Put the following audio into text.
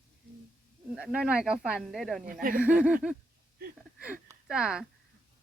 น้อยๆก็ฝันได้เดี๋ยวนี้นะ จ้า